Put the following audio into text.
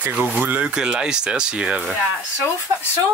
Kijk hoe leuke lijsten ze hier hebben. Ja, zo.